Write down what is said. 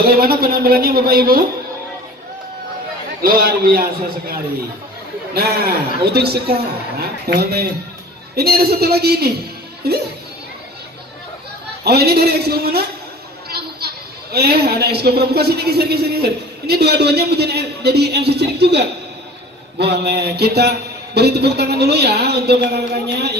Bagaimana penampilannya Bapak Ibu? Luar biasa sekali. Nah, untuk sekarang boleh. Ini ada satu lagi ini. Ini? Oh, ini dari ekskul mana? Pramuka. Ada ekskul Pramuka sini, geser, geser, geser. Ini dua-duanya jadi MC cilik juga. Boleh. Kita beri tepuk tangan dulu ya untuk kakak-kakaknya.